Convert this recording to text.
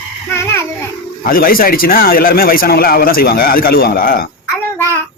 நானும் அழுவேன். அது வயசாயிடுச்சுன்னா எல்லாருமே வயசானவங்களா ஆக தான் செய்வாங்க. அதுக்கு அழுவாங்களா? அழுவேன்.